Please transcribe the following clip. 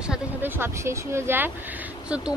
সাথে সাথে সব শেষ হয়ে যায়। সো।